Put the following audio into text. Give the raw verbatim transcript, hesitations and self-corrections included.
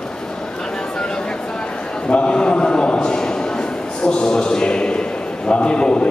負けの真ん中を待ち、少し戻して負けボール。